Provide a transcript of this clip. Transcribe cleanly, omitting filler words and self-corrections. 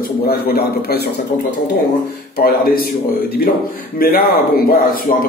Bon, là, je regarde à peu près sur 50-60 ans, hein, pas regarder sur 10 000 ans. Mais là, bon, voilà, sur à peu